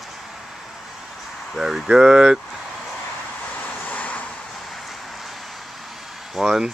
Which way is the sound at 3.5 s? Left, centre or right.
Left.